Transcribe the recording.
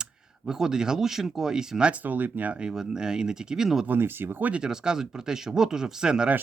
Виходить Галущенко і 17 липня, і не тільки він, ну от вони всі виходять і розказують про те, що от уже все нарешті.